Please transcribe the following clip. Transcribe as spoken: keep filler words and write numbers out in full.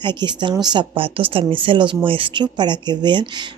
Aquí están los zapatos, también se los muestro para que vean.